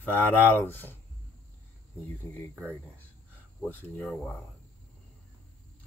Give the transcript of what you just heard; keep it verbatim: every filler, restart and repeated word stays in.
Five dollars and you can get greatness. What's in your wallet?